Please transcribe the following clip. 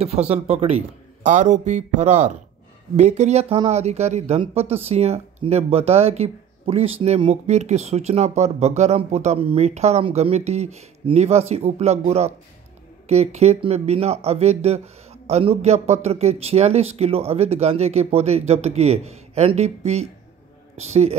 फसल पकड़ी, आरोपी फरार। बेकरिया थाना अधिकारी धनपत सिंह ने बताया कि पुलिस ने मुखबिर की सूचना पर भग्गाराम पोता मीठाराम गमेती निवासी उपला गोरा के खेत में बिना अवैध अनुज्ञा पत्र के 46 किलो अवैध गांजे के पौधे जब्त किए। NDPC।